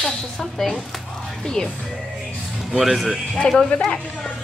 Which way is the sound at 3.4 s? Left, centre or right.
Left.